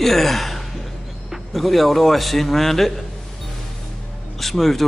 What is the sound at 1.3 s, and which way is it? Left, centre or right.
Speech, centre.